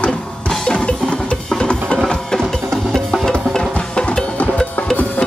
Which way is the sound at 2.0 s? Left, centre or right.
Centre.